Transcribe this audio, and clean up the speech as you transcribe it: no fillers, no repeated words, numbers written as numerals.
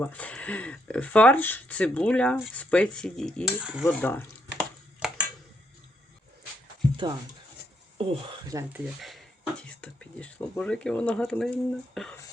Фарш, цибуля, спеції і вода. Так. Ох, гляньте, як тісто підійшло. Боже, яке воно гарненне.